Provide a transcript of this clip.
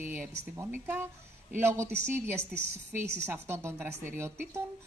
Επιστημονικά, λόγω της ίδιας της φύσης αυτών των δραστηριοτήτων.